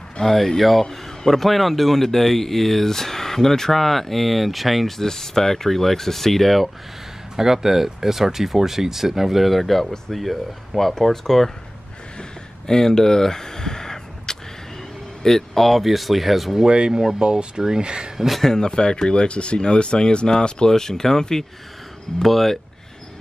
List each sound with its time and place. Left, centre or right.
0.2 s speech: centre
4.9 s speech: centre
7.3 s speech: centre
12.6 s a sound: centre
15.2 s speech: centre
15.8 s speech: centre
16.6 s speech: right
16.9 s speech: centre
17.2 s speech: right
18.6 s speech: left
22.2 s speech: centre